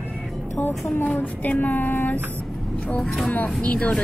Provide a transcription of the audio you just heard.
豆腐も売ってます。豆腐も2ドル。